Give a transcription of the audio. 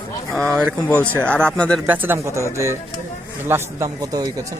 এরকম বলছে। আর আপনাদের বেচা দাম কত, যে লাস্ট দাম কত ওই করছেন?